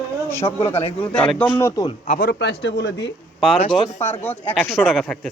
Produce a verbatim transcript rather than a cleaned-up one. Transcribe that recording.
সবগুলো কালার, এগুলো তো একদম নতুন। আবারও প্রাইসটা বলে দিই, পার গজ পার গজ একশো টাকা থাকতেছে।